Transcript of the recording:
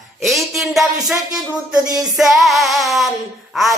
এই তিনটা বিষয়কে গুরুত্ব দিয়েছেন। আর